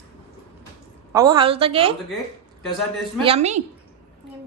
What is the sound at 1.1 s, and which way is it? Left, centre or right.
Speech, centre.